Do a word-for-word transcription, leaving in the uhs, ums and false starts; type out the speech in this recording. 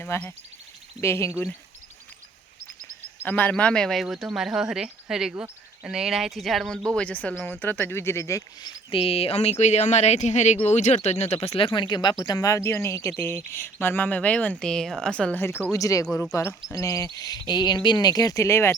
વાહે બે હિંગુને. અમારા મામે વાવ્યો હતો, મારા હહરે હરેગવો, અને એના અહીંથી ઝાડવું બહુ જ અસલનું તરત જ ઉજરી જાય. તે અમે કોઈ અમારા અહીંથી હરેગવો ઉજરતો જ નહોતો. પછી લક્ષ્મણ કે બાપુ તમે વાવ દ્યો ને, કે તે મારા મામે વાવ્યો ને તે અસલ હરખો ઉજરે ગો રૂપારો. અને એ એને બીનને ઘેરથી લેવા.